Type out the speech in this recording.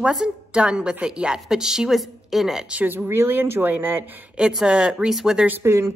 Wasn't done with it yet, but she was in it. She was really enjoying it. It's a Reese Witherspoon.